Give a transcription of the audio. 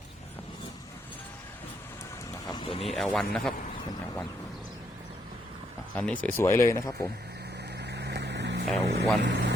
นะครับ ตัวนี้ L1 นะครับเป็น L1 คันนี้สวยๆเลยนะครับผม L1